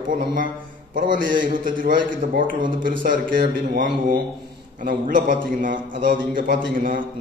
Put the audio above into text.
நம்ம பரவாயில்லையே 25 ரூபாய்க்கு இந்த பாட்டில் வந்து பெருசாக இருக்கே அப்படின்னு வாங்குவோம். ஆனால் உள்ளே பார்த்தீங்கன்னா, அதாவது இங்கே பார்த்தீங்கன்னா.